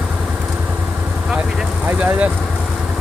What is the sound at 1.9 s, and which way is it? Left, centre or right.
Vehicle, right.